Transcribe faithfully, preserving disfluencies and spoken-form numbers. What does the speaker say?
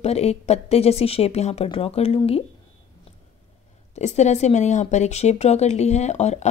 पर एक पत्ते जैसी शेप यहाँ पर ड्रॉ कर लूँगी। तो इस तरह से मैंने यहाँ पर एक शेप ड्रॉ कर ली है और अब।